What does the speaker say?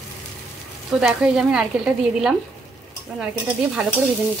তো দেখো এই যে আমি নারকেলটা দিয়ে দিলাম। এবার নারকেলটা দিয়ে ভালো করে ভেজে নিতে।